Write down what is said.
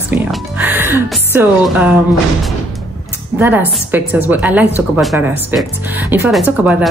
Me out. So that aspect as well. I like to talk about that aspect. In fact, I talk about that.